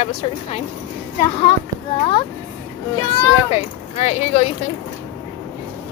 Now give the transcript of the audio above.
A certain kind. The hot dog. Let's see. Okay. All right, here you go, Ethan.